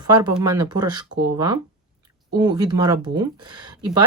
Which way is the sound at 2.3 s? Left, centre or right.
Centre.